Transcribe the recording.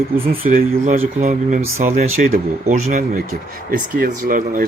Uzun süre yıllarca kullanabilmemizi sağlayan şey de bu. Orijinal mürekkep. Eski yazıcılardan ayırt.